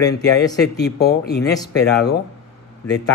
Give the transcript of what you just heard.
Frente a ese tipo inesperado de.